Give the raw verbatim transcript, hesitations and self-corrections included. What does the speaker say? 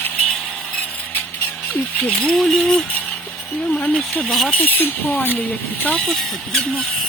І цибулю. І в мене ще багато тюльпанів, які також потрібно.